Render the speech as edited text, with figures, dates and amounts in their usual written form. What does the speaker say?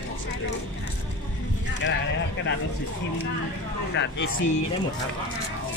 กระดาษอะไรครับกระดาษหนังสือพิมพ์กระดาษ A4 ได้หมดครับ